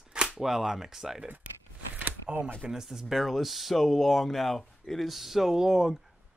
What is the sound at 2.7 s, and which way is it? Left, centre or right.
Speech, centre.